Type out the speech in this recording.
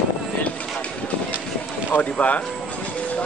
O, di ba?